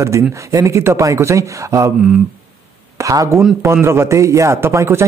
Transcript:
दिन यानि कि तपाईको चाहिँ फागुन 15 गते या तपाईको चाहिँ।